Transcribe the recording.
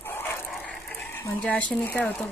म्हणजे अशाने काय होतं.